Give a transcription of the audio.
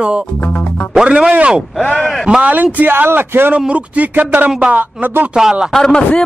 Warnimayow, maalintii Alla keeno murugtii ka daran baa na dul taalla.